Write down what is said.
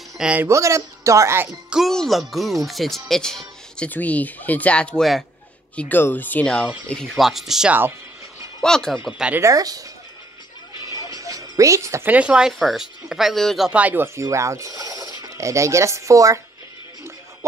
And we're gonna start at Goo Lagoon since that's where he goes, you know, if you watch the show. Welcome, competitors. Reach the finish line first. If I lose, I'll probably do a few rounds. And I get us 4.